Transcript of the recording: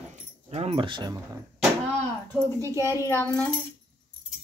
राम भरोसे मखा। हाँ, ठोक दी क्यारी राम ने।